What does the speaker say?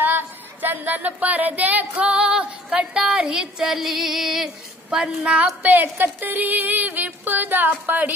चंदन पर देखो कटारी चली, पन्ना पे कतरी विपदा पड़ी।